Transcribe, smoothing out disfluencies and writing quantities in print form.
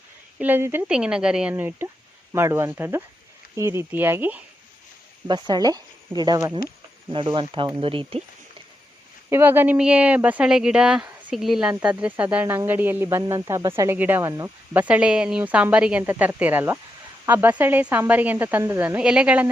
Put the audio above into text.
ಇಲ್ಲದಿದ್ದರೆ ತೆಂಗಿನ ಗರಿಯನ್ನು ಇಟ್ಟು ಮಾಡುವಂಥದ್ದು. ಈ ರೀತಿಯಾಗಿ ಬಸಳೆ ಗಿಡವನ್ನು ನೆಡುವಂಥ ಒಂದು ರೀತಿ. ಇವಾಗ ನಿಮಗೆ ಬಸಳೆ ಗಿಡ ಸಿಗಲಿಲ್ಲ ಅಂತಾದರೆ ಸಾಧಾರಣ ಅಂಗಡಿಯಲ್ಲಿ ಬಂದಂಥ ಬಸಳೆ ಗಿಡವನ್ನು, ಬಸಳೆ ನೀವು ಸಾಂಬಾರಿಗೆ ಅಂತ ತರ್ತೀರಲ್ವ, ಆ ಬಸಳೆ ಸಾಂಬಾರಿಗೆ ಅಂತ ತಂದದನ್ನು ಎಲೆಗಳನ್ನು.